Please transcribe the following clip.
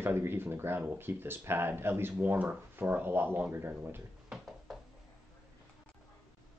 Degree heat from the ground will keep this pad at least warmer for a lot longer during the winter.